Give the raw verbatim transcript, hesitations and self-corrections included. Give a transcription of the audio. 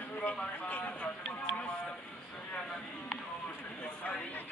速やかに移動してください。